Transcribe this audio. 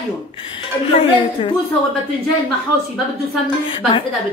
الكوسه والباذنجان المحاشي ما بده سمنه، بس هذا.